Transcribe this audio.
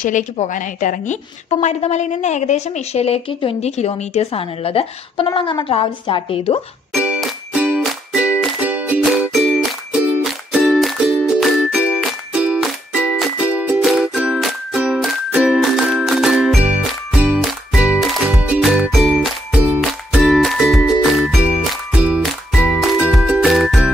ഇഷയിലേക്ക് പോകാനായിട്ട് ഇറങ്ങി. അപ്പോൾ മരുതമലയിൽ നിന്ന് ഏകദേശം ഇഷയിലേക്ക് 20 കിലോമീറ്റേഴ്സ് ആണുള്ളത്. അപ്പോൾ നമ്മൾ അങ്ങനെ ട്രാവൽ സ്റ്റാർട്ട് ചെയ്തു.